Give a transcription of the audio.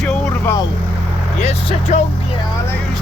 Się urwał. Jeszcze ciągnie, ale już.